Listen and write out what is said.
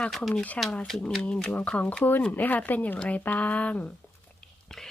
คมนี้ชาวราศีมีนดวงของคุณนะคะเป็นอย่างไรบ้าง